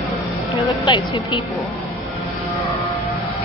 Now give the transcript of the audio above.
It looks like two people.